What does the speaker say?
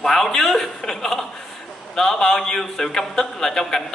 Quạo chứ. Đó, bao nhiêu sự căm tức là trong cảnh.